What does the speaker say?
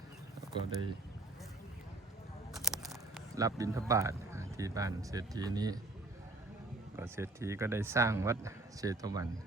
ก็ได้ รับบิณฑบาตที่บ้านเศรษฐีนี้ ก็เศรษฐีก็ได้สร้างวัดเชตวัน